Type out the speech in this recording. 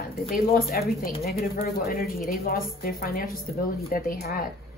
They lost everything. Negative Virgo energy. They lost their financial stability that they had.